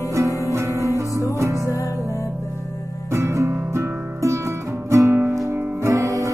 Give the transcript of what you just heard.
Storms are.